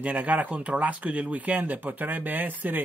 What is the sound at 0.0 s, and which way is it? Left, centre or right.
Speech, right.